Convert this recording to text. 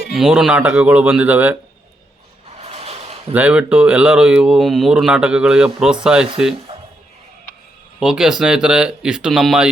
ಮೂರು ನಾಟಕಗಳು ಬಂದಿದ್ದಾವೆ. ದಯವಿಟ್ಟು ಎಲ್ಲರೂ ಇವು ಮೂರು ನಾಟಕಗಳಿಗೆ ಪ್ರೋತ್ಸಾಹಿಸಿ. ಓಕೆ ಸ್ನೇಹಿತರೆ, ಇಷ್ಟು ನಮ್ಮ.